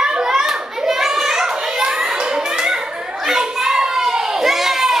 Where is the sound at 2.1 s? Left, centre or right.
Right.